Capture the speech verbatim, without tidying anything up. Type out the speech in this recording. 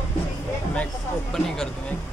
मैं ओपन ही कर दूँगा।